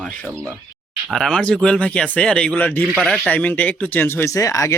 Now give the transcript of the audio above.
মাশাআল্লাহ। আর আমার যে কোয়েল পাখি আছে আর এইগুলার ডিম পাড়ার টাইমিংটা একটু চেঞ্জ হয়েছে। আগে।